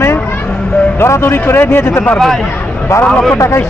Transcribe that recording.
দরাদরি করে নিয়ে যেতে পারবেন। 12 লক্ষ টাকায়।